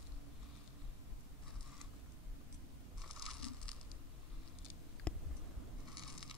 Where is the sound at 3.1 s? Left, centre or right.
Left.